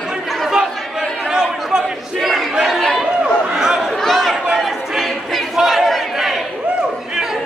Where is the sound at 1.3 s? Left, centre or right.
Centre.